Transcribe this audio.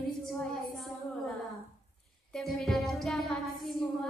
Euritsua izango da. Tenperatura maximoa.